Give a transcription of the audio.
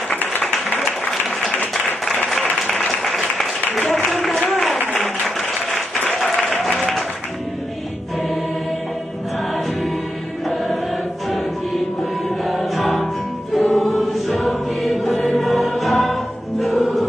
Et Bertrand Talon.